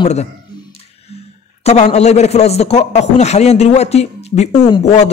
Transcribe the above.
ده. طبعا الله يبارك في الأصدقاء، أخونا حاليا دلوقتي بيقوم بوضع.